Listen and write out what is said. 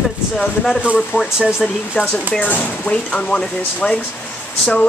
The medical report says that he doesn't bear weight on one of his legs. So